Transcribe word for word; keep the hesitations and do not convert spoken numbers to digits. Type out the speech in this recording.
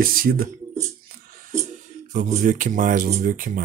Vamos ver o que mais, vamos ver o que mais.